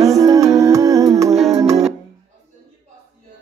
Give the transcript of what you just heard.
Mwana.